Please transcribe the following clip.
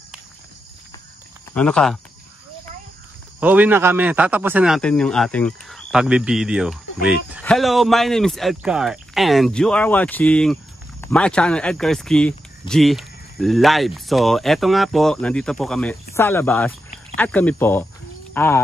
Ano ka? Uwi na kami. Tatapusin natin yung ating pagbe-video. Wait. Hello, my name is Edgar and you are watching my channel, Edgarski G Live. So, eto nga po, nandito po kami sa labas at kami po